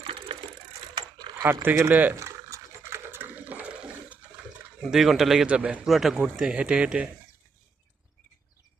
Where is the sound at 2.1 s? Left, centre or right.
Right; by 4.6 s centre.